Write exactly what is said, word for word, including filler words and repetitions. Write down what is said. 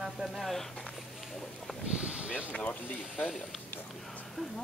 Att den är... Jag vet inte, det har varit livfärgad.